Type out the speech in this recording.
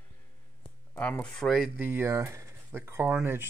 I'm afraid the carnage